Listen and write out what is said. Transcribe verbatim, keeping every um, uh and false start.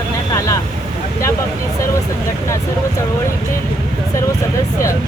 करण्यात आला. त्या बाबतीत सर्व संघटना, सर्व चळवळीतील सर्व सदस्य.